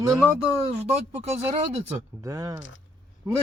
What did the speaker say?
Не треба ждати, поки зарядиться. Да. Не.